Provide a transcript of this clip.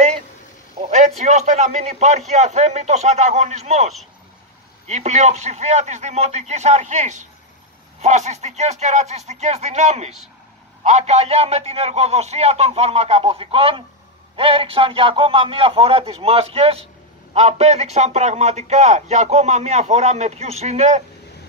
Έτσι ώστε να μην υπάρχει αθέμιτος ανταγωνισμός. Η πλειοψηφία της Δημοτικής Αρχής, φασιστικές και ρατσιστικές δυνάμεις, αγκαλιά με την εργοδοσία των φαρμακαποθηκών, έριξαν για ακόμα μία φορά τις μάσκες, απέδειξαν πραγματικά για ακόμα μία φορά με ποιους είναι.